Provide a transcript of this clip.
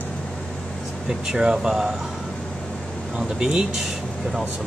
It's a picture of on the beach. You could also